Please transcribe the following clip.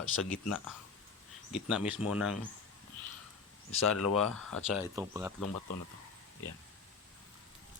Sa gitna. Gitna mismo ng isa, dalawa, at sa itong pangatlong bato na to. Yan.